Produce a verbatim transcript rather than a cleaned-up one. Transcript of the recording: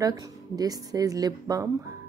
This is lip balm.